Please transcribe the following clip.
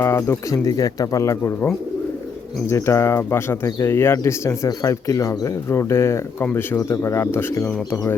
দক্ষিণ দিকে একটা পাল্লা করব, যেটা বাসা থেকে এয়ার ডিস্টেন্সে 5 কিলো হবে, রোডে কম বেশি হতে পারে 8-10 কিলোর মতো হয়ে।